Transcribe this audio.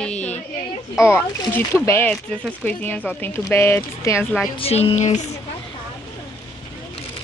Ó, de tubetes, essas coisinhas, ó. Tem tubetes, tem as latinhas.